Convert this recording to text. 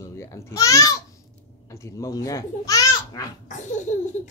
Ăn thịt mông nha.